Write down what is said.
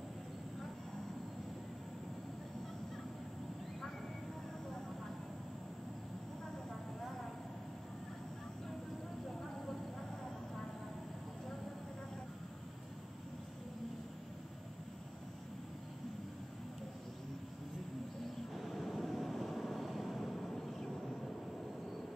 感染症予防のため、こまめな手洗い、一定の距離を確保しながらの観覧にご協力ください。